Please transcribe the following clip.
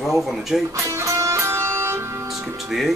12 on the G, skip to the E.